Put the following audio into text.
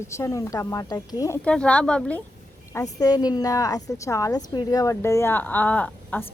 ఇచ్చాను నేను టమాటాకి. ఇక్కడ రా బబ్లీ. అయితే నిన్న అసలు చాలా స్పీడ్గా పడ్డది. ఆ.